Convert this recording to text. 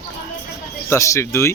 Tashrif 2।